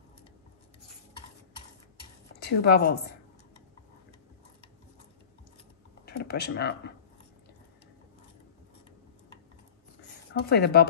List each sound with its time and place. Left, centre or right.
2.4 s a woman's voice: left
6.0 s a sound: left
10.4 s a woman's voice: left